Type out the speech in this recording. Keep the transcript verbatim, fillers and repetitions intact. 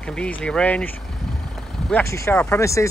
Can be easily arranged. We actually share our premises.